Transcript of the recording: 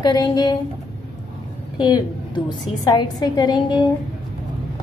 करेंगे, फिर दूसरी साइड से करेंगे।